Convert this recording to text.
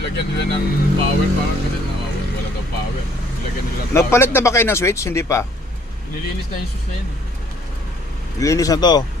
Lagyan nila ng power parang kasi wala daw power. Lagyan nila ng power. Nagpalit na ba kayo ng switch? Hindi pa. Nilinis na yung sus na yun. Linis na to.